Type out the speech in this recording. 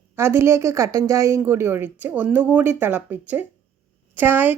അതിലേക്ക് കട്ടൻ ചായയും കൂടി ഒഴിച്ച് ഒന്നുകൂടി തിളപ്പിച്ച് ചായ.